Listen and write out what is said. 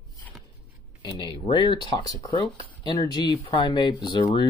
And a rare Toxicroak, Energy, Primeape, Zaru,